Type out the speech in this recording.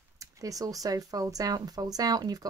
This also folds out and folds out, and you've got